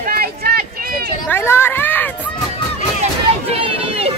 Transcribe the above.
Vai Jackie! Vai Lorenz! Due giri!